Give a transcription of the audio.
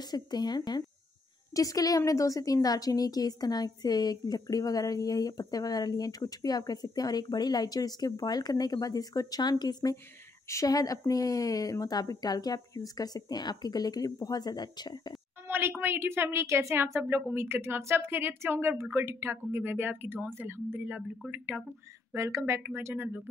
सकते हैं, जिसके लिए हमने 2 से 3 दालचीनी की इस तरह से लकड़ी वगैरह ली है या पत्ते वगैरह लिए हैं, कुछ भी आप कह सकते हैं, और एक बड़ी इलायची, और इसके बॉयल करने के बाद इसको छान के इसमें शहद अपने मुताबिक डाल के आप यूज़ कर सकते हैं। आपके गले के लिए बहुत ज़्यादा अच्छा है। अस्सलाम वालेकुम यूट्यूब फैमिली, कैसे हैं आप सब लोग? उम्मीद करती हूँ आप सब खैरियत से होंगे और बिल्कुल ठीक ठाक होंगे। मैं भी आपकी दुआओं से अल्हम्दुलिल्लाह बिल्कुल ठीक ठाक हूँ। Welcome back to my channel.